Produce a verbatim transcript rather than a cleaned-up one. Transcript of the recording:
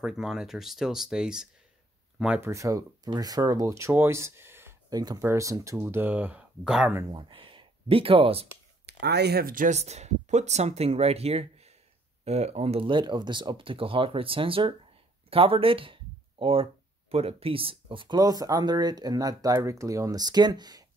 Rate monitor still stays my prefer preferable choice in comparison to the Garmin one, because I have just put something right here uh, on the lid of this optical heart rate sensor, covered it or put a piece of cloth under it and not directly on the skin.